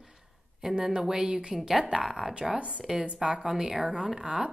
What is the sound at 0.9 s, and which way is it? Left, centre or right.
Speech, right.